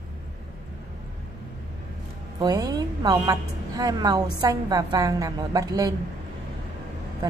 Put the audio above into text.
Với màu mặt hai màu xanh và vàng làm nổi bật lên. Và